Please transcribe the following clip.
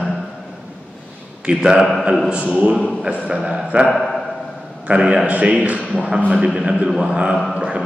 Kitab Al-Usul Ats-Tsalatsah karya Syekh Muhammad bin Abdul Wahhab.